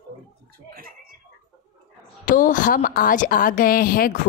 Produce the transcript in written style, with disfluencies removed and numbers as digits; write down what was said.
तो हम आज आ गए हैं।